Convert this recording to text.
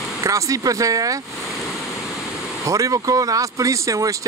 Krásný peřeje, hory okolo nás plný sněhu ještě.